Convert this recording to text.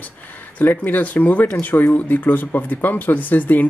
So let me just remove it and show you the close-up of the pump. So this is the